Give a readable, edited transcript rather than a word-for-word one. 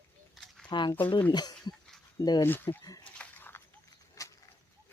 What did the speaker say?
ทางก็ลื่น เดิน